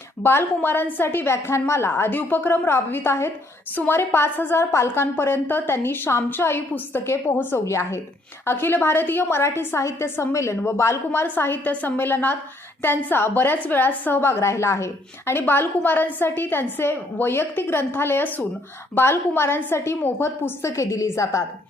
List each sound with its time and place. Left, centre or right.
0.2 s a woman's voice: left